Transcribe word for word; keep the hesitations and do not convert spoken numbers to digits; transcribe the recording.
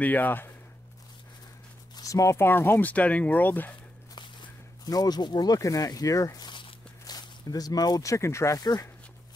The uh, small farm homesteading world knows what we're looking at here. And this is my old chicken tractor.